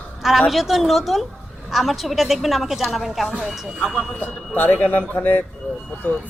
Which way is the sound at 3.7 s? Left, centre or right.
Centre.